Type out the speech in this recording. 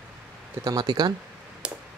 Kita matikan.